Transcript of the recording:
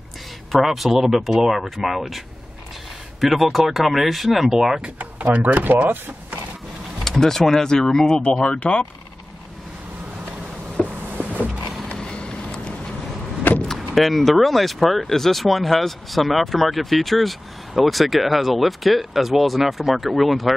Perhaps a little bit below average mileage. Beautiful color combination and black on gray cloth. This one has a removable hardtop. And the real nice part is this one has some aftermarket features. It looks like it has a lift kit as well as an aftermarket wheel and tire.